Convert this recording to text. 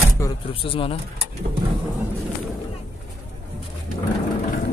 Ko'rib turibsiz mana.